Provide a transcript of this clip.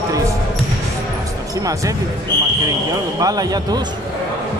Αστοχή, μαζεύει ο Μακρυγιώργος, μπάλα για τους.